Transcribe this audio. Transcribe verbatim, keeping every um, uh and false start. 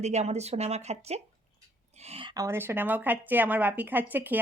ওদিকে আমাদের সোনামা খাচ্ছে, আমাদের সোনামাও খাচ্ছে, আমার বাপি খাচ্ছে, খেয়ে।